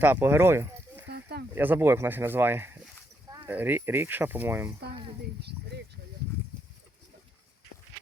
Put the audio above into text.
Та, по герою. Та. Я забув, як вона се називає. Рікша, по-моєму. Та, видиш.